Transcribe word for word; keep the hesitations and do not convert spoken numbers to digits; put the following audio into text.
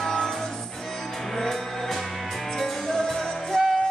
Secret. Take a